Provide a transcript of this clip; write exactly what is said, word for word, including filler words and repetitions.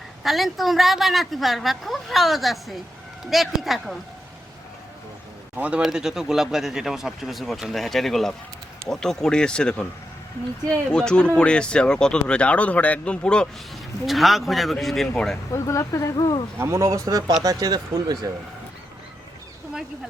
তাহলে তোমরা বানাতে পারবা, খুব সহজ আছে, দেখতে থাকো। আমাদের বাড়িতে যত গোলাপ গাছ আছে, যেটা আমার সবচেয়ে বেশি পছন্দ হ্যাচারি গোলাপ। কত করে এসছে দেখুন, নিচে প্রচুর করে এসছে, আবার কত ধরেছে, আরো ধরে, একদম পুরো ঝাঁক হয়ে যাবে কিছুদিন পরে। ওই গোলাপটা দেখো, এমন অবস্থা হবে পাতার চেয়ে ফুল বেশি হবে। তোমার কি ভালো?